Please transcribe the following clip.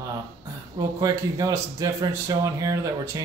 Real quick, you notice the difference showing here that we're changing.